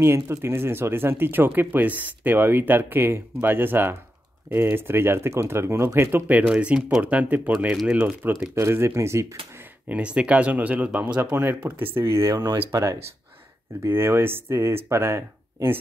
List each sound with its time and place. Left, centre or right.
0.0 s speech: right
6.5 s speech: centre
7.8 s speech: centre
8.5 s speech: right
9.8 s speech: centre
11.8 s speech: right
12.7 s speech: right
13.8 s speech: right